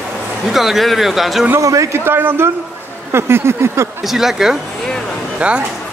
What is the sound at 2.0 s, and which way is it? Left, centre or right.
Speech, right.